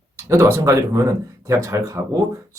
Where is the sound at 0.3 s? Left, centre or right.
Right.